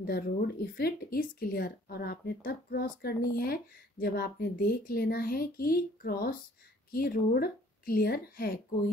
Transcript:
The road if it is clear. और आपने तब क्रॉस करनी है जब आपने देख लेना है कि क्रॉस की रोड क्लियर है, कोई।